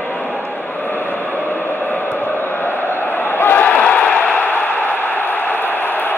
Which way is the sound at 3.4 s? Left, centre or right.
Left.